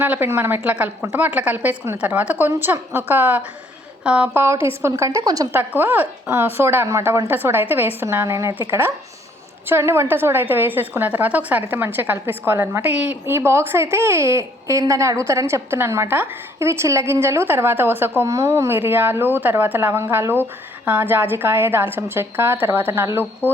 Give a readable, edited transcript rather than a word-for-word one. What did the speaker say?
పిండి మనం ఎట్లా కలుపుకుంటామో అట్లా కలిపేసుకున్న తర్వాత కొంచెం ఒక పావు టీ స్పూన్ కంటే కొంచెం తక్కువ సోడా అనమాట, వంట సోడా అయితే వేస్తున్నాను నేనైతే ఇక్కడ. చూడండి, వంట సోడా అయితే వేసేసుకున్న తర్వాత ఒకసారి అయితే మంచిగా కలిపేసుకోవాలన్నమాట. ఈ బాక్స్ అయితే ఏందని అడుగుతారని చెప్తున్నాను అనమాట. ఇవి చిల్లగింజలు, తర్వాత ఒసకొమ్ము, మిరియాలు, తర్వాత లవంగాలు, జాజికాయ, దాల్చిన చెక్క, తర్వాత నల్లుప్పు.